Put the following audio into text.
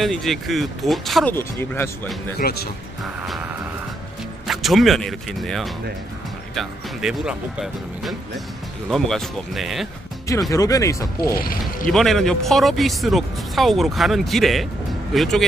이제 그 차로도 진입을 할 수가 있는. 그렇죠. 아, 딱 전면에 이렇게 있네요. 네. 일단 한번 내부를 한번 볼까요, 그러면은? 네. 이거 넘어갈 수가 없네. 실은 대로변에 있었고, 이번에는 요 펄어비스로 사옥으로 가는 길에 이쪽에.